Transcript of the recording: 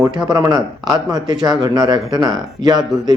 मोठ्या प्रमाणात आत्महत्येच्या घडणाऱ्या घटना या दुर्दैवी.